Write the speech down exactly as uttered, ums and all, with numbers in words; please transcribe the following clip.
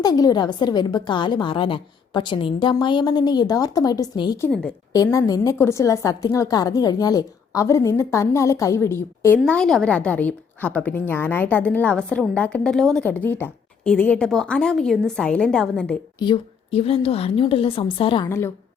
എന്തെങ്കിലും ഒരു അവസരം വരുമ്പോ കാല് മാറാനാ. പക്ഷെ നിന്റെ അമ്മായിയമ്മ നിന്നെ യഥാർത്ഥമായിട്ട് സ്നേഹിക്കുന്നുണ്ട്. എന്നാൽ നിന്നെക്കുറിച്ചുള്ള സത്യങ്ങളൊക്കെ അറിഞ്ഞു കഴിഞ്ഞാലേ അവർ നിന്നെ തന്നാലെ കൈവിടിയും. എന്നാലും അവരതറിയും. അപ്പൊ പിന്നെ ഞാനായിട്ട് അതിനുള്ള അവസരം ഉണ്ടാക്കണ്ടല്ലോ എന്ന് കരുതിയിട്ടാ. ഇത് കേട്ടപ്പോ അനാമികയൊന്ന് സൈലന്റ് ആവുന്നുണ്ട്. അയ്യോ, ഇവളെന്തോ അറിഞ്ഞോണ്ടുള്ള സംസാരമാണല്ലോ.